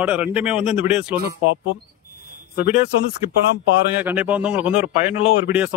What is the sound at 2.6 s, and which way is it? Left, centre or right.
Speech, left.